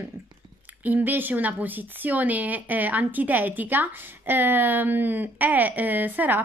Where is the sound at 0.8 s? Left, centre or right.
Right.